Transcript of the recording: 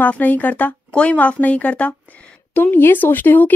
माफ नहीं करता, कोई माफ नहीं करता। तुम ये सोचते हो कि।